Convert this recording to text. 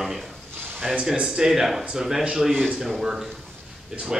And it's going to stay that way. So eventually it's going to work its way.